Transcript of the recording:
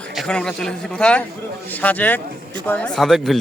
এখন আমরা চলে এসেছি কোথায়? সাজেক। সাদেক।